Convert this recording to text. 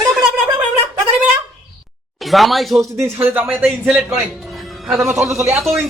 বেরো, বেরো, বেরো, বেরো, বেরো, তাড়াতাড়ি বেরো। জামাই ষষ্ঠীর দিন সাজে, জামাই এত ইনসেলেট করে। হ্যাঁ, জামাই চলতে চলে এত।